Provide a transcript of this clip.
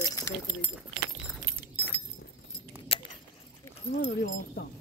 今の量おったん。